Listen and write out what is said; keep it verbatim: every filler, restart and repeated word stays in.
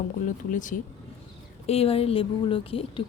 সবগুলো তুলেছি। এইবারে লেবুগুলোকে একটু।